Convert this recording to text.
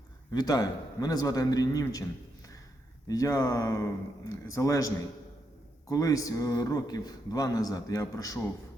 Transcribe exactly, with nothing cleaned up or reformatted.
Вітаю! Мене звати Андрій Німчин. Я залежний. Колись е, років два назад я пройшов.